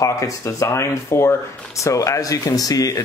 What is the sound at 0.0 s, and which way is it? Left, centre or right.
Speech, left.